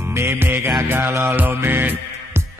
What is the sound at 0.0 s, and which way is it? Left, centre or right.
Music, right.